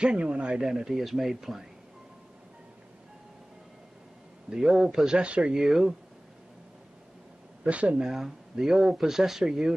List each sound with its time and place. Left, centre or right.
0.0 s speech: right
4.5 s speech: centre
5.6 s speech: centre
7.6 s speech: right
8.0 s speech: centre